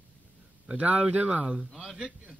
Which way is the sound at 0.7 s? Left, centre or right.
Right.